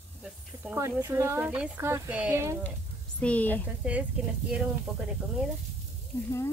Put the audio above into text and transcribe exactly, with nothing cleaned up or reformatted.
Pues, sentimos muy feliz porque Sí. Hasta ustedes que nos dieron un poco de comida. Ujú.